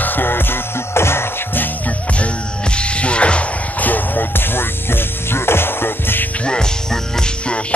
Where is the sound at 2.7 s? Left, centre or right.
Left.